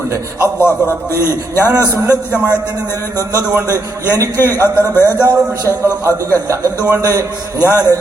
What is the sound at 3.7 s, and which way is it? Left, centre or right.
Speech, right.